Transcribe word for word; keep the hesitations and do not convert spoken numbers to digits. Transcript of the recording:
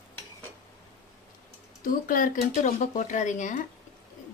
தூக்கலாக இருக்குன்ட்டு ரொம்ப போட்டுறாதீங்க.